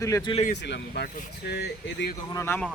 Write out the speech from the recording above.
তেঁতুলিয়া চলে গেছিলাম, বাট হচ্ছে এদিকে কখনো নামা।